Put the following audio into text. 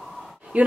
E o